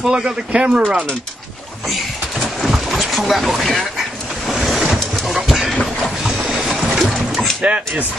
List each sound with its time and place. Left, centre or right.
0.1 s speech: centre
2.6 s boat: centre
4.5 s vehicle: centre
5.2 s train: centre
6.2 s music: centre
7.6 s speech: right